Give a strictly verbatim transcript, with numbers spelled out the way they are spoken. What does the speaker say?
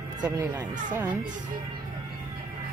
seventy-nine cents.